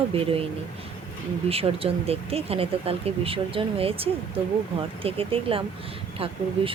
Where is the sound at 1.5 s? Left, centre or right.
Right.